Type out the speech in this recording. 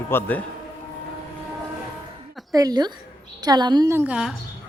సరిపోద్ది. కొత్త ఇల్లు చాలా అందంగా.